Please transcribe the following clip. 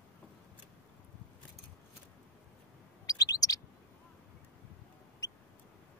(no speech)